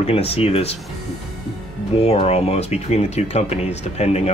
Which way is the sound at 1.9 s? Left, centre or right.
Left.